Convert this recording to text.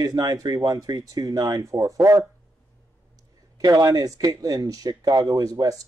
Is 93132944. Carolina is Caitlin. Chicago is West